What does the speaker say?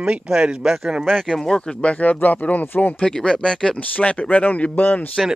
Meat patties back there in the back, them workers back there, I'll drop it on the floor and pick it right back up and slap it right on your bun and send it.